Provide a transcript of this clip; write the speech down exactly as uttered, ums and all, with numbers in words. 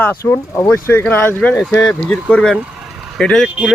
আসুন, অবশ্যই এখানে আসবেন, এসে ভিজিট করবেন। এটাই কুলে।